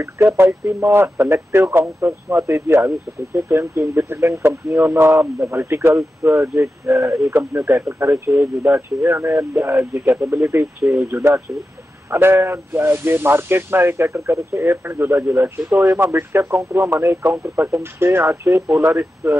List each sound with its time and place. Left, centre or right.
0.0 s speech: right
7.3 s speech: right